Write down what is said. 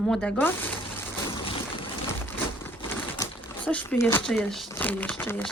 Młodego. Coś tu jeszcze.